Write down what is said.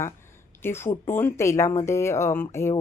ती फुटून तेलामध्ये हे.